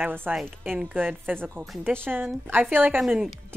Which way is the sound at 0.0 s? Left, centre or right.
Right.